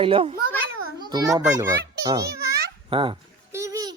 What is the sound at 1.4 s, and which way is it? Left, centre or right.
Speech, centre.